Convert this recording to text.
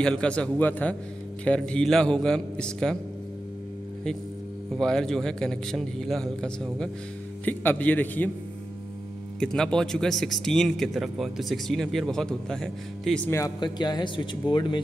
हल्का सा हुआ था, खैर ढीला होगा इसका, ठीक, वायर जो है कनेक्शन ढीला हल्का सा होगा, ठीक। अब ये देखिए कितना पहुंच चुका है, 16 की तरफ पहुंच, तो 16 एम्पियर बहुत होता है, ठीक। इसमें आपका क्या है, स्विच बोर्ड में।